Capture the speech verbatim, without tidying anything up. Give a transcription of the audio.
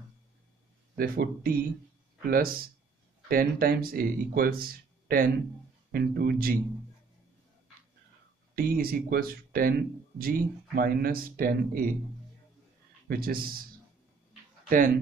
Therefore T plus ten times A equals ten into G. T is equals to ten G minus ten A, which is ten.